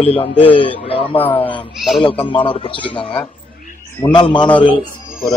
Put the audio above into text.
பள்ளியில் வந்து இவ்வளோ தரையில் உட்காந்து மாணவர் படிச்சுட்டு இருந்தாங்க. முன்னாள் மாணவர்கள் ஒரு